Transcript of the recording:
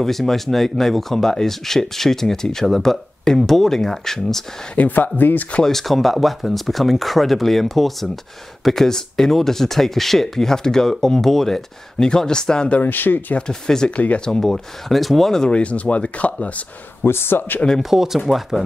Obviously, most naval combat is ships shooting at each other, but in boarding actions, in fact, these close combat weapons become incredibly important because in order to take a ship, you have to go on board it. And you can't just stand there and shoot, you have to physically get on board. And it's one of the reasons why the cutlass was such an important weapon.